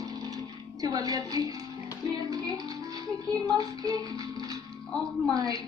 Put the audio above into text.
Coba lihat Ki, lihat Ki, Mickey Mouse Ki. Oh my.